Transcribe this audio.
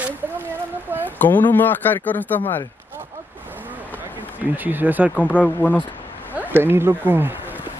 Tengo miedo, no puedo. ¿Cómo no me va a caer con estas madres? Pinche César compra buenos tenis, loco.